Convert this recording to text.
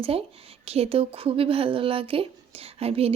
যায়, খেতেও খুবই ভালো লাগে। আর।